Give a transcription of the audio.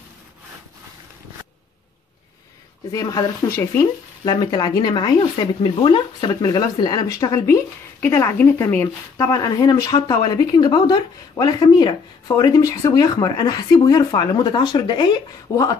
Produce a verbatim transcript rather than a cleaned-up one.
زي ما حضراتكم شايفين لمت العجينة معايا وسابت من البوله وسابت من ال gloves اللي أنا بشتغل بيه كده، العجينة تمام. طبعا أنا هنا مش حاطه ولا baking powder ولا خميره، ف already مش هسيبه يخمر، أنا هسيبه يرفع لمدة عشر دقائق وهقطعه.